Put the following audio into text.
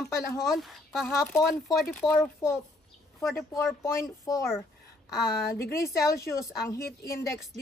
Panahon, kahapon 44.4 degrees Celsius ang heat index.